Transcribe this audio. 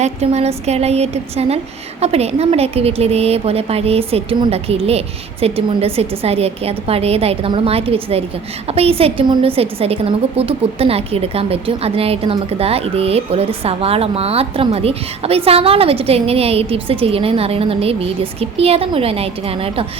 Back to Maloos Kerala YouTube channel. അപ്പോഴേ നമ്മുടെയൊക്കെ വീട്ടിൽ ഇതേപോലെ പഴയ സെറ്റ് മുണ്ടൊക്കെ ഇല്ലേ, സെറ്റ് മുണ്ട് സെറ്റ് സാരിയൊക്കെ അത് പഴയതായിട്ട് നമ്മൾ മാറ്റി വെച്ചതായിരിക്കും. അപ്പോൾ ഈ സെറ്റ് മുണ്ടും സെറ്റ് സാരിയൊക്കെ നമുക്ക് പുതു പുത്തനാക്കി എടുക്കാൻ പറ്റും. അതിനായിട്ട് നമുക്കിതാ ഇതേപോലെ ഒരു സവാള മാത്രം മതി. അപ്പോൾ ഈ സവാള വെച്ചിട്ട് എങ്ങനെയാണ് ഈ ടിപ്സ് ചെയ്യണമെന്ന് അറിയണമെന്നുണ്ടെങ്കിൽ വീഡിയോ സ്കിപ്പ് ചെയ്യാതെ മുഴുവനായിട്ട് കാണുക കേട്ടോ.